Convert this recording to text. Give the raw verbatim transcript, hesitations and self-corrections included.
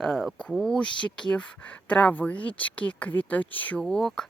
кущиків, травички, квіточок.